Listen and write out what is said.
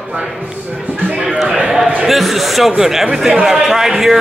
This is so good. Everything that I've tried here.